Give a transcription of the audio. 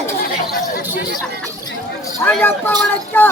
வாங்க அப்பா வணக்கம்.